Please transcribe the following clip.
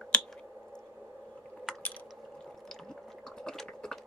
(no speech)